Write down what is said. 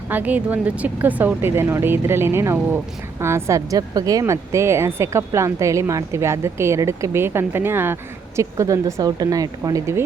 ಹಾಗೆ ಇದು ಒಂದು ಚಿಕ್ಕ ಸೌಟಿದೆ ನೋಡಿ, ಇದರಲ್ಲೇ ನಾವು ಸರ್ಜಪ್ಪಿಗೆ ಮತ್ತು ಸೆಕಪ್ಳ ಅಂತ ಹೇಳಿ ಮಾಡ್ತೀವಿ. ಅದಕ್ಕೆ ಎರಡಕ್ಕೆ ಬೇಕಂತಲೇ ಆ ಚಿಕ್ಕದೊಂದು ಸೌಟನ್ನು ಇಟ್ಕೊಂಡಿದ್ದೀವಿ.